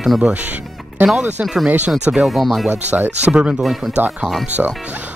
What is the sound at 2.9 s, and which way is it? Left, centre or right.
Speech, right.